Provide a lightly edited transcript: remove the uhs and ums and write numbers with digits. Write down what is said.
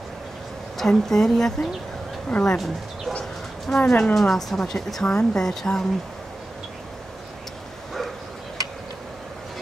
10:30, I think, or 11. And I don't know the last time I checked the time, but.